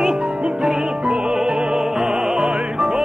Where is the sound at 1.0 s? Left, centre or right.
Right.